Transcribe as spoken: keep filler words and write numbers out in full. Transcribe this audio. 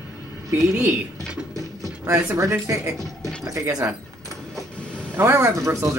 B D. Alright, it's a birthday. Okay, guess not. I wonder what happened to Brooks.